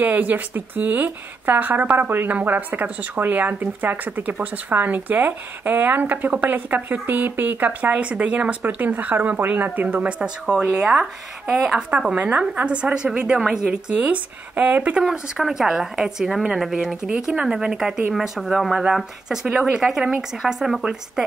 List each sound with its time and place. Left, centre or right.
0.0 s speech: right; by 11.8 s centre
12.2 s speech: right
15.0 s speech: centre
17.1 s speech: right
17.5 s speech: centre